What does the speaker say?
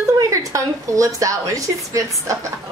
The way her tongue flips out when she spits stuff out.